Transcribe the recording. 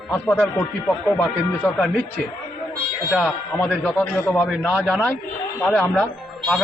হাসপাতাল কর্তৃপক্ষ বা কেন্দ্রীয় সরকার নিচ্ছে, এটা আমাদের যথাযথভাবে না জানায়, তাহলে আমরা।